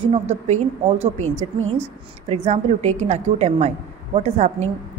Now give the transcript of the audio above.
Of the pain also pains. It means, for example, you take in acute MI, what is happening?